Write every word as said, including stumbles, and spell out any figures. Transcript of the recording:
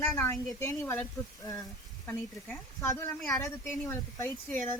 நான் இங்கே தேனீ வளர்ப்பு அஹ், பண்ணிட்டு இருக்கேன். ஸோ அதுவும் இல்லாமல் யாராவது தேனீ வளர்ப்பு பயிற்சி யாராவது.